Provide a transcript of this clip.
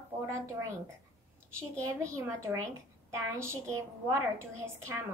For a drink. She gave him a drink, then she gave water to his camel.